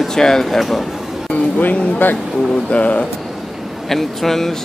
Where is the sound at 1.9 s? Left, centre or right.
Left.